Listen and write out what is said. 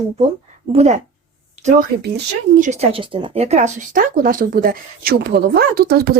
Чубом буде трохи більше, ніж ось ця частина. Якраз ось так у нас тут буде чуб, голова, а тут у нас буде.